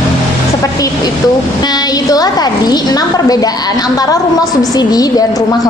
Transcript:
Seperti itu. Nah, itulah tadi 6 perbedaan antara rumah subsidi dan rumah.